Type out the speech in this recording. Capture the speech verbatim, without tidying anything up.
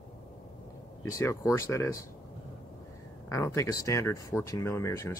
You see how coarse that is? I don't think a standard fourteen millimeter is gonna